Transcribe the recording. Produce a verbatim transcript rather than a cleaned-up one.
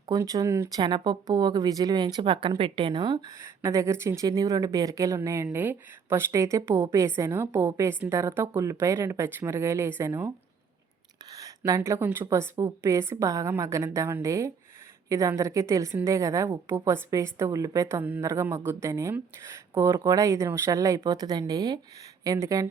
కొంచెం శనగపప్పు ఒక విజిల్ వేయించి పక్కన పెట్టాను. నా దగ్గర చిన్న చిన్నవి రెండు బీరకాయలు ఉన్నాయండి. ఫస్ట్ అయితే పోపు వేసాను. పోపు వేసిన తర్వాత ఒక ఉల్లిపాయ, రెండు పచ్చిమిరకాయలు వేసాను. దాంట్లో కొంచెం పసుపు, ఉప్పు వేసి బాగా మగ్గనిద్దామండి. ఇది అందరికీ తెలిసిందే కదా, ఉప్పు పసుపు వేస్తే ఉల్లిపాయ తొందరగా మగ్గుద్దని. కూర కూడా ఐదు నిమిషాల్లో అయిపోతుందండి. ఎందుకంటే.